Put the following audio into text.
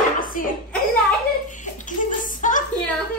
عصير. لا. كل نص.